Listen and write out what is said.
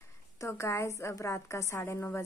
तो गाइस अब रात का 9:30 बजे।